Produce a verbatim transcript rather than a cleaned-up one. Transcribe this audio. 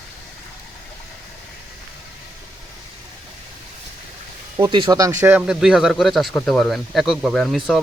প্রতি শতাংশে আপনি দুই হাজার করে চাষ করতে পারবেন এককভাবে। আর মিশ্র।